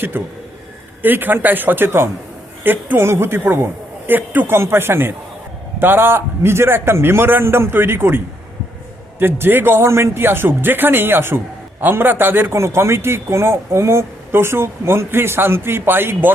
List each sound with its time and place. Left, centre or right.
0.1 s a man's voice: right
12.5 s a woman's voice: right